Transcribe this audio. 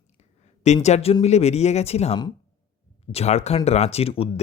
তিন চারজন মিলে বেরিয়ে গেছিলাম ঝাড়খণ্ড রাঁচির উদ্দেশ্যে।